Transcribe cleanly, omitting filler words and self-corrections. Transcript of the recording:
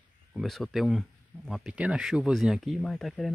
Começou a ter uma pequena chuvazinha aqui, mas tá querendo.